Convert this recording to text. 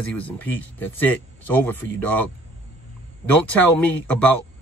He was impeached. That's it. It's over for you, dog. Don't tell me about